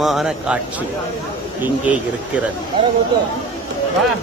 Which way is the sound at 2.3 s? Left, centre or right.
Centre.